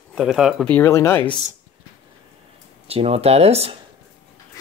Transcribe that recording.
that I thought would be really nice. Do you know what that is?